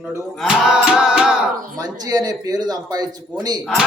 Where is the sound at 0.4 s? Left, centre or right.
Centre.